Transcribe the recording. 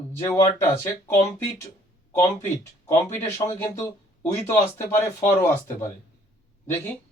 যে ওয়ার্ডটা আছে কম্পিট, কম্পিট, কম্পিটের সঙ্গে কিন্তু উইথও আসতে পারে, ফরও আসতে পারে। দেখি।